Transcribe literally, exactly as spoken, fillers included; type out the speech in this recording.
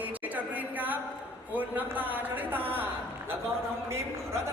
เจจักรินครับ คุณน้ำตาลชลิตา แล้วก็น้องมิ้มรัต